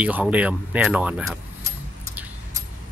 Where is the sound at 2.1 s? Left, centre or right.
Centre.